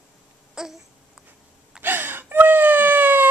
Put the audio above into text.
Ouais.